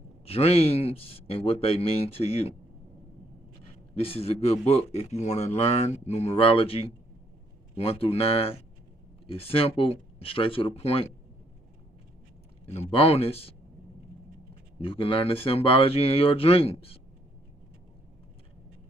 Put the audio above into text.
Dreams and what they mean to you. This is a good book if you want to learn numerology 1 through 9. It's simple and straight to the point. And a bonus, you can learn the symbology in your dreams.